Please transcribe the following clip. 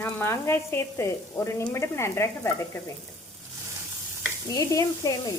நாம் மாங்காய் சேர்த்து ஒரு நிமிடம் நன்றாக வதக்க வேண்டும். மீடியம் ஃப்ளேமில்.